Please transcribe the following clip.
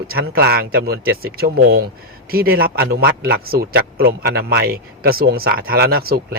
ชั้นกลางจำนวน 70 ชั่วโมง ที่ได้รับอนุมัติหลักสูตรจากกรมอนามัยกระทรวงสาธารณสุข